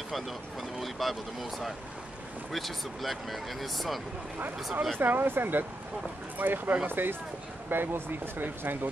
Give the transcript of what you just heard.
Van de Holy Bible, the Most High, which is a black man, and his son is a black man. I understand that. Maar je gebruikt nog steeds Bijbels die geschreven zijn door